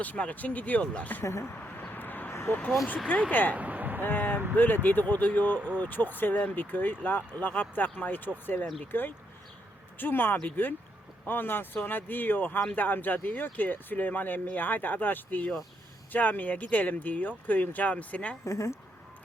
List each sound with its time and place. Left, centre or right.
0.0 s speech: left
1.2 s speech: left
1.6 s a sound: left
2.5 s speech: left
3.5 s a sound: right
4.0 s speech: left
18.4 s speech: left